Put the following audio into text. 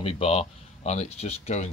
Bar, and it's just going.